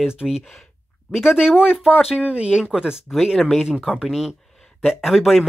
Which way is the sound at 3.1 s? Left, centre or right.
Centre.